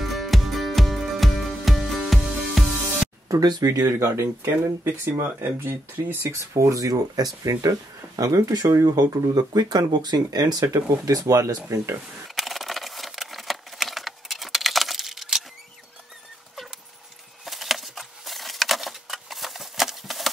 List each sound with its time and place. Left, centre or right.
0.0 s music: centre
3.3 s speech: right
3.7 s speech: right
10.7 s speech: right
12.4 s a sound: centre
17.5 s a sound: centre